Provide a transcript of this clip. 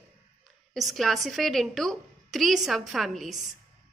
Is classified into three subfamilies.